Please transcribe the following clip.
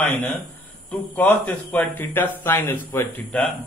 Minus 2 cos square theta sine square theta.